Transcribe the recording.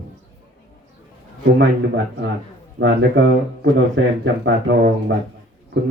อุมัญ បាទ បាទ แล้วก็ปุนเอาแซม จำปาทอง បាទ คุณ